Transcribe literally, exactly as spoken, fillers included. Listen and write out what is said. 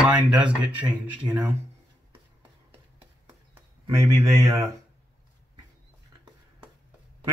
Mind does get changed, you know? Maybe they, uh...